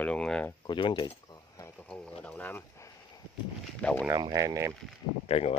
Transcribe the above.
Luôn cô chú anh chị. Còn hai con ngựa đầu năm. Đầu năm hai anh em cây ngựa.